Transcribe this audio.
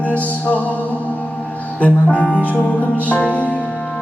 했어. 내 맘이 조금씩.